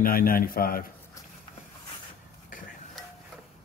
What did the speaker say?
$9.95. Okay.